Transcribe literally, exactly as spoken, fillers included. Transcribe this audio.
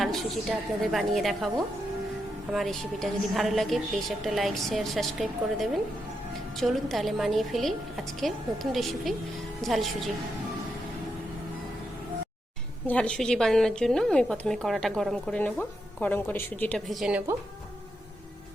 ঝাল সুজিটা আপনাদের বানিয়ে দেখাবো। আমার রেসিপিটা যদি ভালো লাগে, প্লিজ একটা like, share, subscribe করে দেবেন। চলুন তাহলে বানিয়ে ফেলি আজকে নতুন রেসিপি ঝাল সুজি। ঝাল সুজি বানানোর জন্য আমি প্রথমে কড়াটা গরম করে নেব। গরম করে সুজিটা ভেজে নেব।